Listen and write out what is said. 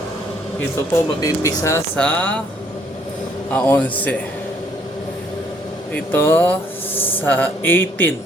Ito po mapipisa sa 11. Ito sa 18.